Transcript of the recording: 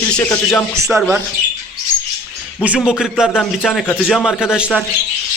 Çekilişe katacağım kuşlar var. Bu jumbo kırıklardan bir tane katacağım arkadaşlar.